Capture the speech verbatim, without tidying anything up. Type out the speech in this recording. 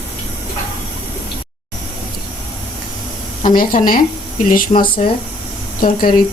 আমি এখানে ইলিশ মাছের তরকারি।